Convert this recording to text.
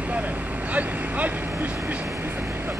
Ajde, ajde, diši, diši, spisak.